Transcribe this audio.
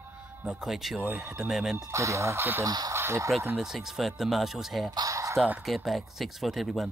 Not quite sure at the moment. There they are. Get them. They've broken the 6 foot. The marshal's here. Stop. Get back. 6 foot, everyone.